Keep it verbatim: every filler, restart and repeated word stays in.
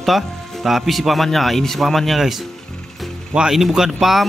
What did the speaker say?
Tapi si pamannya, ini si pamannya guys. Wah, ini bukan paman.